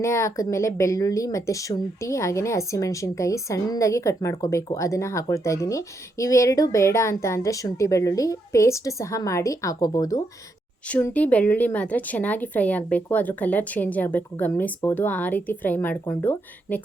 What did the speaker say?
ಎಣ್ಣೆ ಹಾಕಿದ್ಮೇಲೆ ಬೆಳ್ಳುಳ್ಳಿ ಮತ್ತು ಶುಂಠಿ ಹಾಗೆಯೇ ಹಸಿಮೆಣ್ಸಿನ್ಕಾಯಿ ಸಣ್ಣದಾಗಿ ಕಟ್ ಮಾಡ್ಕೋಬೇಕು, ಅದನ್ನು ಹಾಕೊಳ್ತಾ ಇದ್ದೀನಿ. ಇವೆರಡು ಬೇಡ ಅಂತ ಅಂದರೆ ಶುಂಠಿ ಬೆಳ್ಳುಳ್ಳಿ ಪೇಸ್ಟ್ ಸಹ ಮಾಡಿ ಹಾಕೋಬೋದು. ಶುಂಠಿ ಬೆಳ್ಳುಳ್ಳಿ ಮಾತ್ರ ಚೆನ್ನಾಗಿ ಫ್ರೈ ಆಗಬೇಕು, ಅದ್ರ ಕಲರ್ ಚೇಂಜ್ ಆಗಬೇಕು, ಗಮನಿಸ್ಬೋದು. ಆ ರೀತಿ ಫ್ರೈ ಮಾಡಿಕೊಂಡು ನೆಕ್ಸ್ಟ್.